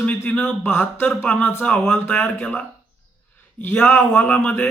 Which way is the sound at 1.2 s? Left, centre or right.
Centre.